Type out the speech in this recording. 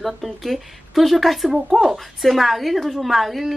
Lòt moun ke toujou Katiboko. Se mari l, se toujou mari l.